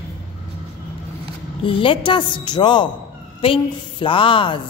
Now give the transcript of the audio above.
Let us draw pink flowers.